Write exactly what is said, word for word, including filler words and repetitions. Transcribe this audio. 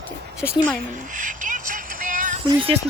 Все, снимай мене. Мені интересно.